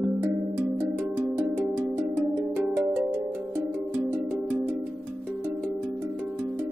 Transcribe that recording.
(no speech)